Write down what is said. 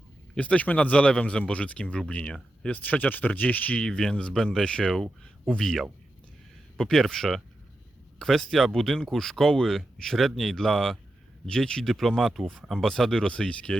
Jesteśmy nad Zalewem Zemborzyckim w Lublinie. Jest 3:40, więc będę się uwijał. Po pierwsze, kwestia budynku szkoły średniej dla dzieci dyplomatów ambasady rosyjskiej.